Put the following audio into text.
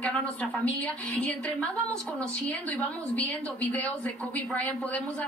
A nuestra familia, y entre más vamos conociendo y vamos viendo videos de Kobe Bryant, podemos dar